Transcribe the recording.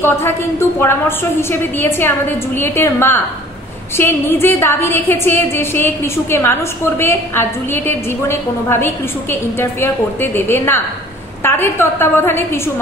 কথা কিন্তু পরামর্শ হিসেবে দিয়েছে আমাদের জুলিয়েটের মা। সে নিজে দাবি রেখেছে যে সে কৃষুকে মানুষ করবে আর জুলিয়েটের জীবনে কোনোভাবেই কৃষুকে ইন্টারফেয়ার করতে দেবে না। তাদের তত্ত্বাবধানে কৃষু।